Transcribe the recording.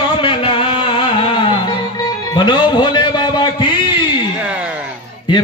मेला। बोलो भोले बाबा की। ये।